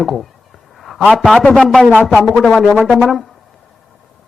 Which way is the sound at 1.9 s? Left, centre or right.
Left.